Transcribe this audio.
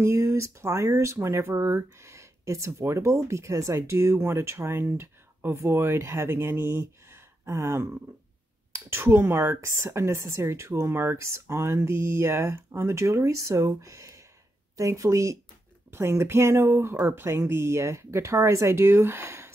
Use pliers whenever it's avoidable, because I do want to try and avoid having any tool marks, unnecessary tool marks on the jewelry. So thankfully, playing the piano or playing the guitar as I do,